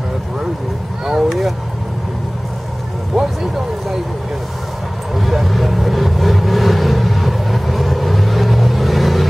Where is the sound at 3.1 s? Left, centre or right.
Centre.